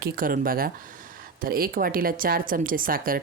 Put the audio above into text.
की करून बघा. तर एक वाटीला 4 चमचे साखर.